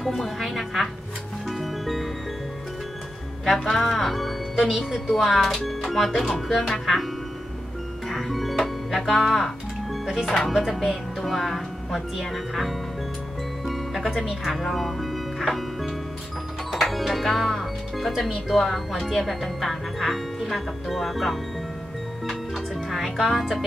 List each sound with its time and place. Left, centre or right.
0.0 s a woman's voice: centre
1.5 s music: centre
3.5 s speech: centre
5.0 s speech: centre
5.7 s music: centre
6.7 s speech: centre
8.1 s music: centre
9.0 s speech: centre
13.7 s music: centre
14.4 s speech: centre